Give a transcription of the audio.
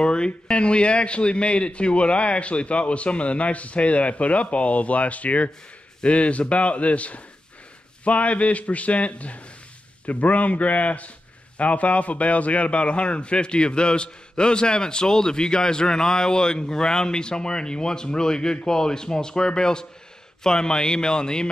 And we actually made it to what I actually thought was some of the nicest hay that I put up all of last year. It is about this 5-ish% to bromegrass alfalfa bales. I got about 150 of those. Those haven't sold. If you guys are in Iowa and around me somewhere and you want some really good quality small square bales, find my email in the email.